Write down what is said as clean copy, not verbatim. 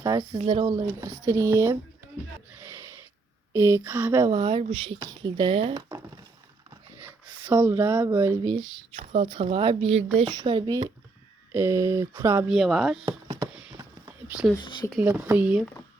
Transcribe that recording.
Sizlere onları göstereyim. Kahve var bu şekilde. Sonra böyle bir çikolata var. Bir de şöyle bir kurabiye var. Hepsini şu şekilde koyayım.